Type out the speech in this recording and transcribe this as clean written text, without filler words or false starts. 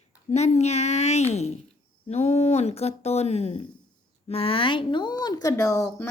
นั่นไง นู่นก็ต้นไม้ นู่นก็ดอกไม้